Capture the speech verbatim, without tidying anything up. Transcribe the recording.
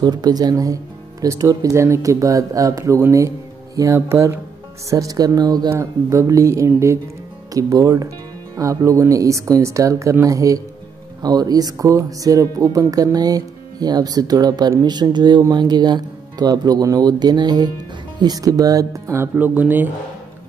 Store पे जाना है। प्ले स्टोर पे जाने के बाद आप लोगों ने यहाँ पर सर्च करना होगा बबली इंडिक कीबोर्ड। आप लोगों ने इसको इंस्टॉल करना है और इसको सिर्फ ओपन करना है। ये आपसे थोड़ा परमिशन जो है वो मांगेगा, तो आप लोगों ने वो देना है। इसके बाद आप लोगों ने।